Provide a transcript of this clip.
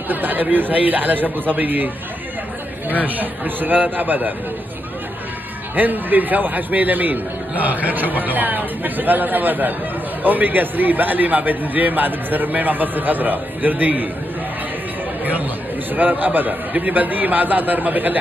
تفتح الابريوش هي على شاب وصبية. ماشي. مش غلط ابدا. هند بمشوحه شمال يمين. لا خير شوح لوحدها. مش غلط ابدا. اوميجا 3 بقلي مع باذنجان مع دبس الرمان مع بصله خضراء جرديه. يلا. مش غلط ابدا. جبنه بلديه مع زعتر ما بيخلي.